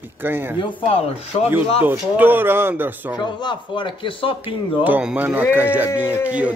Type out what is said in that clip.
Picanha. E eu falo, chove e o lá doutor fora. Anderson. Chove lá fora, aqui só pinga, ó. Tomando uma canjabinha aqui, ó.